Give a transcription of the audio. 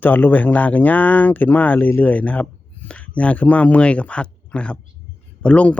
จอดรถไว้ข้างล่างก็ย่างขึ้นมาเรื่อยๆนะครับ ย่างขึ้นมาเมื่อยก็พักนะครับ พอลงไ